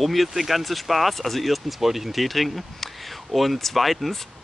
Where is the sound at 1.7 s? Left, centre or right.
Centre.